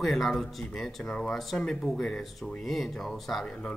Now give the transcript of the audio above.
ခဲ့လားလို့ကြည့်မယ်ကျွန်တော်တို့က submit ပို့ခဲ့တယ်ဆိုရင်ကျွန်တော်တို့စပြီးအလုပ်။